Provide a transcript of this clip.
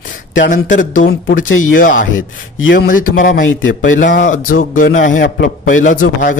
त्यानंतर दोन पुढचे य आहेत. य मध्ये तुम्हाला माहिती आहे, पहिला जो गण आहे आपला, पहिला जो भाग.